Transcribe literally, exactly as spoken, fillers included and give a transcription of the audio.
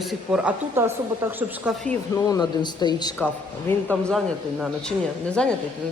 Сих пор. А тут особо так, щоб шкафів, ну, он один стоїть шкаф. Він там зайнятий, наверное, чи ні? Не зайнятий?